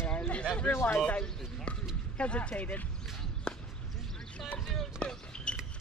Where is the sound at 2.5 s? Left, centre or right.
Left.